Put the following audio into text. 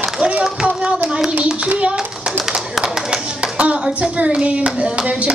What are y'all called now? The Mighty Meat Trio? Our temporary name, they're.